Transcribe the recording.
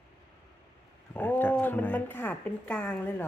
โอ้ มันขาดเป็นกลางเลยเหรอ?